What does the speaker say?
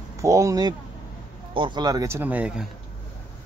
Полный orqalarigacha nima ekan.